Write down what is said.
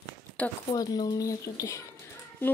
Так, ладно, у меня тут еще. Ну,